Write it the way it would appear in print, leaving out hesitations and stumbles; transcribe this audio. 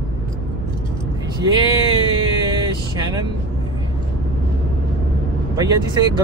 ये शैनन भैया जी से।